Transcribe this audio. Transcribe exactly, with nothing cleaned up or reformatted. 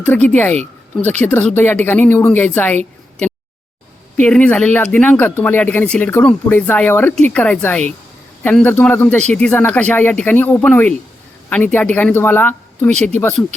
क्षेत्र किती आहे, तुमचं क्षेत्रसुद्धा या ठिकाणी निवडून घ्यायचं आहे. त्या पेरणी झालेला दिनांक तुम्हाला या ठिकाणी सिलेक्ट करून पुढे जा यावर क्लिक करायचं आहे. त्यानंतर तुम्हाला तुमच्या शेतीचा नकाशा या ठिकाणी ओपन होईल आणि त्या ठिकाणी तुम्हाला तुम्ही शेतीपासून.